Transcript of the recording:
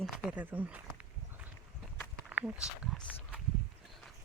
फिरा तुम्ही.